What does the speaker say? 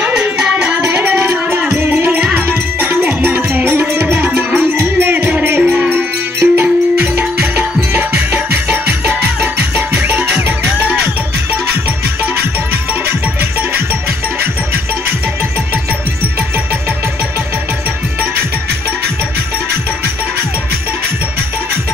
ಬೇಡನ ಮಾರ ಬೇನಯ್ಯ, ಎನ್ನ ಕೈ ಹಿಡಿದ ಮಾಂಗಲ್ಯ ತೊಡೆಯ.